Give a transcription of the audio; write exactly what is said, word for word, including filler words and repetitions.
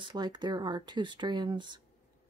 Like there are two strands.